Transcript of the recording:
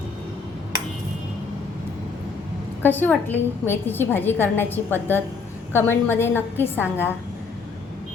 कशी वाटली मेथीची भाजी करण्याची पद्धत कमेंटमध्ये नक्कीच सांगा.